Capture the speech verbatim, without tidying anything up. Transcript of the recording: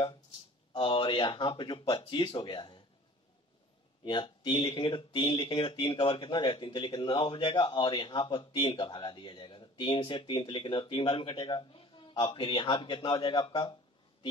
और यहाँ पे जो पच्चीस हो गया है, यहाँ तीन लिखेंगे तो तीन लिखेंगे तो तीन का वर्ग कितना हो जाएगा, तीन तरीके नौ हो जाएगा, और यहाँ पर तीन का भागा दिया जाएगा तो तीन से तीन तरीके नौ तीन बार में कटेगा। और फिर यहाँ भी कितना हो जाएगा आपका।